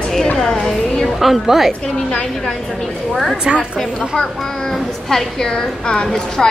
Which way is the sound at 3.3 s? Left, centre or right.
Right.